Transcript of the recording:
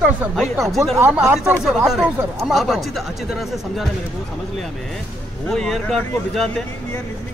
Sir, बोलता हूँ, आता हूँ सर, आता हूँ सर, आप अच्छी तरह से समझाना मेरे को, समझ लिया मैं। वो एयरक्राफ्ट को भिजाते।